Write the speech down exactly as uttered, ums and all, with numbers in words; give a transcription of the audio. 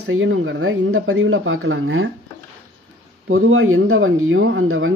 செய்யணுங்கிறத இந்த பதிவில் பார்க்கலாங்க. பொதுவாக எந்த வங்கியும் அந்த வங்கி.